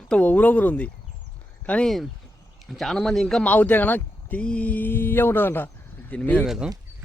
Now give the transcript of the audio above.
ఒగురొగురు ఉంది. కానీ చాలా మంది ఇంకా మాగుతే కన్నా తీయ ఉంటుందంట. దీని మీద వేద్దాం.